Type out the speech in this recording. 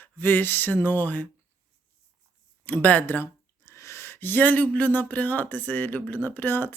Вище ноги, бедра. Я люблю напрягатися, я люблю напрягатися.